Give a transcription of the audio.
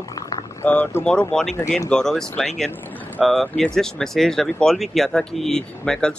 Tomorrow morning again Gaurav is flying in. He has just messaged, अभी call भी किया था कि मैं कल।